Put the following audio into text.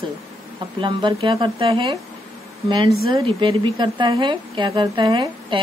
अब प्लम्बर क्या करता है? मेंड्स, रिपेयर भी करता है। क्या करता है?